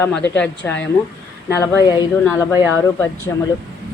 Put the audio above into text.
మొదటి అధ్యాయము 45, 46 పద్యములు.